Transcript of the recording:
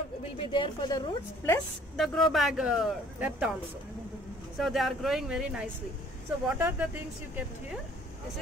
Will be there for the roots plus the grow bag depth also. So they are growing very nicely. So what are the things you kept here? Is